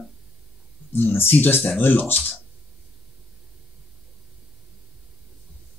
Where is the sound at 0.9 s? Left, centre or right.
Left.